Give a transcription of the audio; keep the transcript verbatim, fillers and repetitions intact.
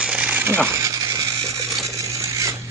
No.